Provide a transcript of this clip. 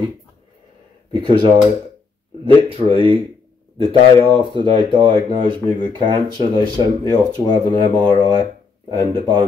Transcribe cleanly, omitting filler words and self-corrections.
Because I literally, the day after they diagnosed me with cancer, they sent me off to have an MRI and a bone.